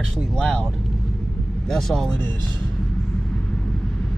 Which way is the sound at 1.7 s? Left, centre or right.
Centre.